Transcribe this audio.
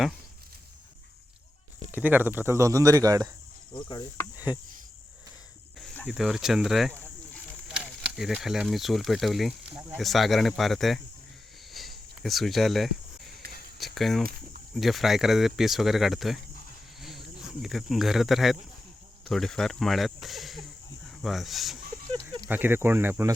किती काढतो प्रत्येक? दोन दोन तरी काढ. इथे वर चंद्र आहे. इथे खाली आम्ही चूल पेटवली. हे सागर आणि पारत आहे. हे सुजाल आहे. चिकन जे फ्राय करायचं ते पीस वगैरे काढतोय. इथे घरं तर आहेत थोडीफार माळ्यात, बस. बाकी ते कोण नाही पूर्ण.